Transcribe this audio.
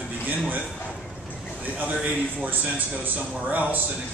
To begin with, the other 84 cents goes somewhere else, and it